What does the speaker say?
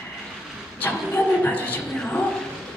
정면을 봐주시고요.